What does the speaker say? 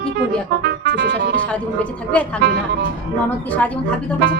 কি করবি এখন? শ্বশুর শাশুড়ি কি সারা জীবন বেঁচে থাকবে? থাকবে না। ননদ কি সারা জীবন থাকবে তোর কাছে?